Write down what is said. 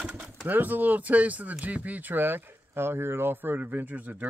There's a little taste of the GP track out here at Off-Road Adventures at Dirt.